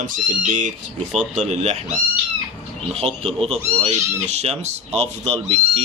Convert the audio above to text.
في البيت يفضل اللي إحنا نحط القطط قريب من الشمس، أفضل بكتير.